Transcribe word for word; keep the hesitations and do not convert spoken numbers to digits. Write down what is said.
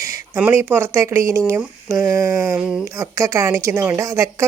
നമ്മൾ ഈ പുറത്തെ ക്ലീനിങ്ങും ഒക്കെ കാണിക്കുന്നതുകൊണ്ട് അതൊക്കെ.